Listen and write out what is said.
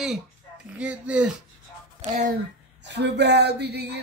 To get this, and super happy to get.